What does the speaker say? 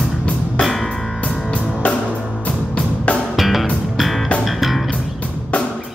(no speech)